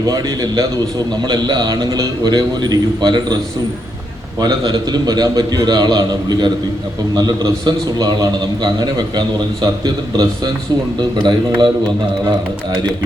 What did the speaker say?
പരിപാടിയിൽ എല്ലാ ദിവസവും നമ്മളെല്ലാ ആണുങ്ങൾ ഒരേപോലെ ഇരിക്കും. പല ഡ്രസ്സും പല തരത്തിലും വരാൻ പറ്റിയ ഒരാളാണ് പുള്ളിക്കാരത്തി. അപ്പം നല്ല ഡ്രസ് സെൻസ് ഉള്ള ആളാണ്, നമുക്ക് അങ്ങനെ വെക്കാന്ന് പറഞ്ഞ് സത്യത്തിൽ ഡ്രസ് സെൻസ് കൊണ്ട് ബഡായി ബംഗ്ലാവിൽ വന്ന ആളാണ് ആര്യ.